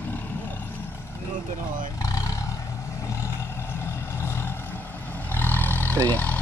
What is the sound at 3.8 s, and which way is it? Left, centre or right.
Vehicle, left.